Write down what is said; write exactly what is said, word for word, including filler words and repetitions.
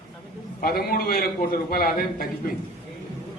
పదమూడు వేల కోట్ల రూపాయల ఆదాయం తగ్గిపోయింది.